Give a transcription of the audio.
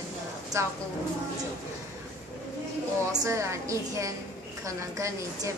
照顾我们。我虽然一天可能跟你见。